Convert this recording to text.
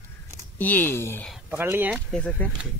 ये पकड़ लिए हैं, देख सकते हैं।